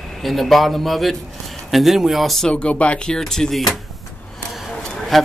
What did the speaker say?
In the bottom of it. And then we also go back here to the have.